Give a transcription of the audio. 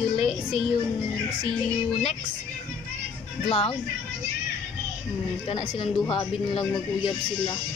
See you next vlog. Kana silang duha, abi nilang mag-uyab sila.